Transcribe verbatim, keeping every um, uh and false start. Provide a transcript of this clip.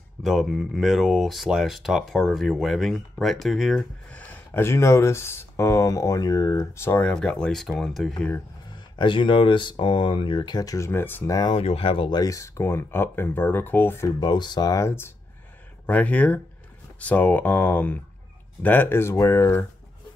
The middle slash top part of your webbing right through here. As you notice, um, on your, sorry, I've got lace going through here. As you notice on your catcher's mitts now, you'll have a lace going up and vertical through both sides right here. So, um, that is where